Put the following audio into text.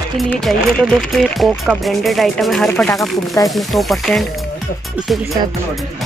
के लिए चाहिए तो दोस्तों ये कोक का ब्रांडेड आइटम है, हर पटाखा फूटता है इसमें 100%। इसी के साथ।